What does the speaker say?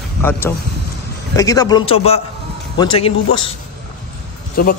Kacau. Kita belum coba boncengin Bu Bos. Coba.